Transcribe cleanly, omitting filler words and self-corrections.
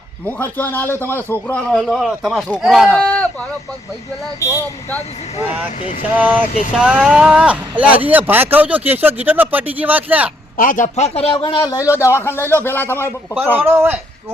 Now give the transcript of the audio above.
હું ખર્ચો ના લે, તમારો છોકરો આલો, લો, તમારો છોકરો આલો. એ, મારો પગ ભાઈ ગયો લે, તો ઉઠાવી છે તું. આ કેશા, કેશા, એટલે હજી એ ભાઈ કહું છો, કેશો કીધો તો પટીજી વાત લે. આ જફ્ફા કર્યા વગર આ લઈ લો, દવાખાને લઈ લો પેલા તમારા પપ્પા. ઉપર વાળો હોય.